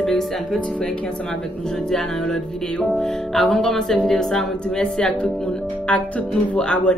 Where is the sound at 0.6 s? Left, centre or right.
Left.